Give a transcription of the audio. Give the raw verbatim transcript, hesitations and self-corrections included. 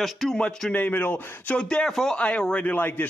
Just too much to name it all. So therefore, I already like this.